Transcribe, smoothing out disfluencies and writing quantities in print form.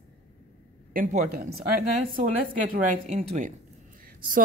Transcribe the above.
importance. All right, guys, so let's get right into it. So